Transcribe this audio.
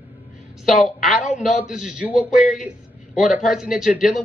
So I don't know if this is you, Aquarius, or the person that you're dealing